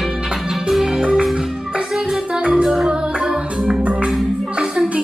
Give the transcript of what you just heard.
Ese gritarito roto, yo sentí.